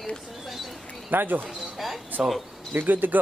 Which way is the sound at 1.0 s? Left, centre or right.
Right.